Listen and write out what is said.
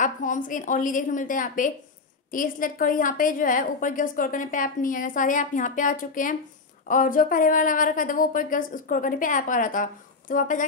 आप home screen only देखने मिलते हैं यहाँ पे। तो ये सिलेक्ट करो, यहाँ पे जो है ऊपर की स्क्रॉल करने पे ऐप नहीं आएगा, सारे ऐप यहाँ पे आ चुके हैं। और जो पहले वाला लगा रखा था वो ऊपर की स्क्रॉल करने पे ऐप आ रहा था, तो वापस।